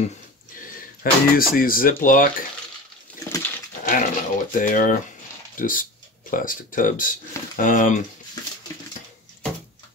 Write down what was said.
I use these Ziploc, I don't know what they are, just plastic tubs.